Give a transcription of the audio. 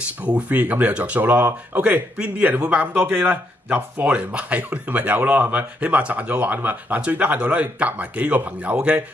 Pro 3，咁你有着數咯。OK，邊啲人會買咁多機咧？入貨嚟賣嗰啲咪有咯，係咪？起碼賺咗玩啊嘛。嗱，最低限度咧，夾埋幾個朋友，OK。